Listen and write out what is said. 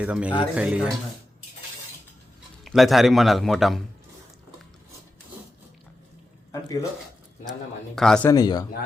તો મેગી ખાઈ લઈએ. લાય થારી મનાલ મોટામાં. અને પેલો ના ના માની. ખાશે નહીં યો.